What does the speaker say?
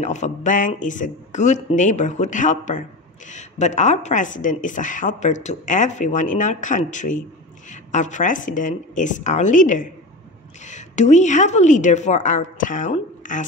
Of a bank is a good neighborhood helper. But our president is a helper to everyone in our country. Our president is our leader. "Do we have a leader for our town?"